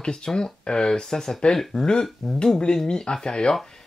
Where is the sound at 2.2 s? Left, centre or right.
Centre.